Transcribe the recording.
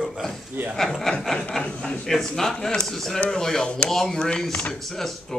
Yeah. It's not necessarily a long-range success story.